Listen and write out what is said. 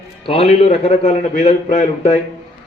కాలనీలో రకరకాలైన భేదాభిప్రాయాలు ఉంటాయి.